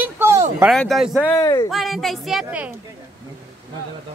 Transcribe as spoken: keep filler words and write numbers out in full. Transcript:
cuarenta y seis. cuarenta y siete.